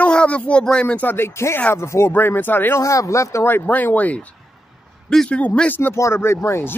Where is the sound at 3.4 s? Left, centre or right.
Left.